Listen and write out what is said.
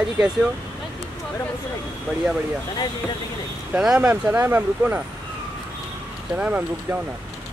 जी कैसे हो? बढ़िया बढ़िया। शनाया मैम, शनाया मैम रुको ना, शनाया मैम रुक जाओ ना।